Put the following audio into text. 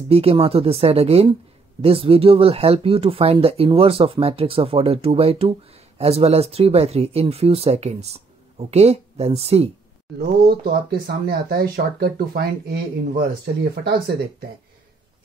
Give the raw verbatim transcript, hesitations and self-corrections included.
B K Mathur this side again. This video will help you to find the inverse of matrix of order two by two as well as three by three in few seconds. Okay, then see. लो तो आपके सामने आता है shortcut to find A inverse. चलिए फटाक से देखते हैं।